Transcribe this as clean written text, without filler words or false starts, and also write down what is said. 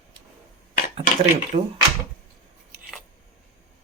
അത്രയും ഇട്ടു.